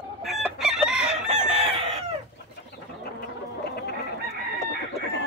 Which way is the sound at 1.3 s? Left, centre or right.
Right.